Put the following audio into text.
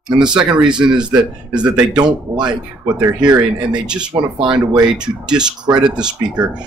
And the second reason is that they don't like what they're hearing, and they just want to find a way to discredit the speaker.